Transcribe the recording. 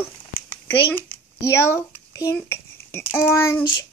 Green, yellow, pink, and orange.